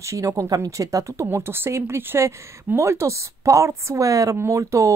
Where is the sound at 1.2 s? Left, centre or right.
Right.